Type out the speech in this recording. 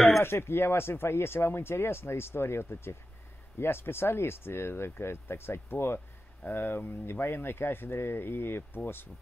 Ошибки, я вас, если вам интересна история вот этих, я специалист, так сказать, по военной кафедре и по